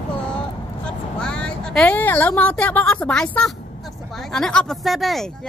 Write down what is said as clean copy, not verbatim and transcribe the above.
អត់សប្បាយ។ អេឥឡូវមកផ្ទះបងអត់សប្បាយសោះ។ អត់សប្បាយ។ អានេះអត់ប្រសិទ្ធទេ។